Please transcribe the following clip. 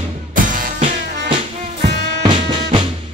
(no speech)